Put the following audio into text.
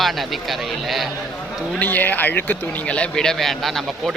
நதிக்கரையில் துணியை, அழுக்கு துணிகளை விட வேண்டாம். நம்ம போட்டு.